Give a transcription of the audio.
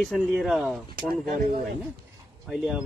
लिएर पढ्नु पर्यो होइन। अहिले अब।